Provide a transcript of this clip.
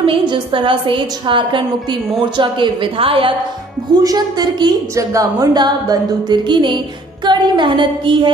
में जिस तरह से झारखंड मुक्ति मोर्चा के विधायक भूषण तिर्की, जग्गा मुंडा, बंधु तिर्की ने कड़ी मेहनत की है।